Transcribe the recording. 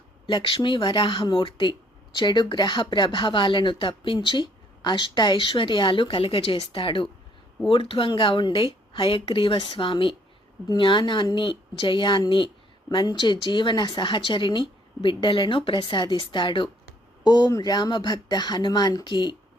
లక్ష్మీ వరాహమూర్తి చెడు గ్రహ ప్రభావాలను తప్పించి అష్ట ఐశ్వర్యాలు కలగజేస్తాడు. ఊర్ధ్వంగా ఉండే హయగ్రీవస్వామి జ్ఞానాన్ని, జయాన్ని, మంచి జీవన సహచరిని, బిడ్డలను ప్రసాదిస్తాడు. ఓం రామభక్త హనుమాన్కి.